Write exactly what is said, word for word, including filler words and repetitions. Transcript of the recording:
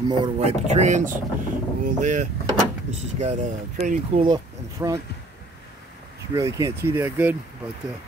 Motor wiper trans, all there. This has got a training cooler in the front. You really can't see that good, but uh,